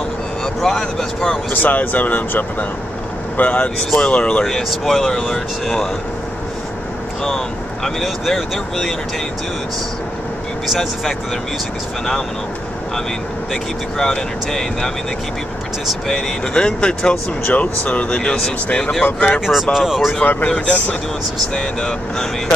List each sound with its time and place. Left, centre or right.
0.6 s speech: centre
1.5 s speech: left
4.5 s speech: centre
7.2 s speech: centre
10.7 s speech: centre
13.5 s speech: centre
16.1 s speech: centre
17.5 s speech: left
19.4 s speech: centre
20.4 s speech: centre
21.5 s speech: centre